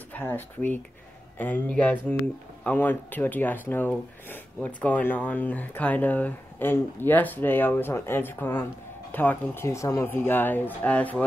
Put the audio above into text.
Past week, and you guys, I want to let you guys know what's going on, kind of. And yesterday I was on Instagram talking to some of you guys as well.